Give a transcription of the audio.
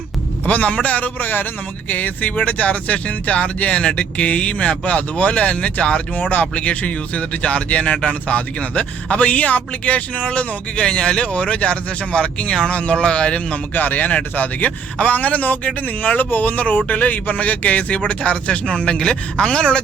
അപ്പോൾ നമ്മുടെ അറിവ് പ്രകാരം നമുക്ക് KSEBയുടെ ചാർജ് സ്റ്റേഷനിൽ ചാർജ് ചെയ്യാനായിട്ട് KE മാപ്പ്, അതുപോലെ തന്നെ charge mode application use ചെയ്തിട്ട് ചാർജ് ചെയ്യാനായിട്ടാണ് സാധിക്കുന്നത്. അപ്പോൾ ഈ ആപ്ലിക്കേഷനുകൾ നോക്കിക്കഴിഞ്ഞാൽ ഓരോ charge station working ആണോ എന്നുള്ള കാര്യം നമുക്ക് അറിയാനായിട്ട് സാധിക്കും. അപ്പോൾ അങ്ങനെ നോക്കിയിട്ട് നിങ്ങൾ പോകുന്ന റൂട്ടിൽ ഈ പറഞ്ഞ KSEBയുടെ ചാർജ് സ്റ്റേഷൻ ഉണ്ടെങ്കിൽ അങ്ങനെയുള്ള